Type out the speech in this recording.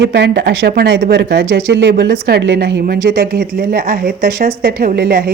हे पॅन्ट अशा पण आहेत बरं का, ज्याचे लेबलच काढले नाही, म्हणजे त्या घेतलेल्या आहेत तशाच त्या ठेवलेल्या आहेत.